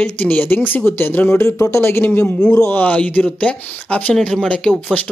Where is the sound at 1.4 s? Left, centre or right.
Left.